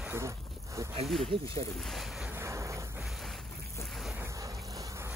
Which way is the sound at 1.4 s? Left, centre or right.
Centre.